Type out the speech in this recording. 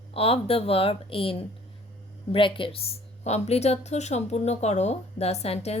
of the verb in brackets. Complete অর্থ সম্পূর্ণ করো। The sentence.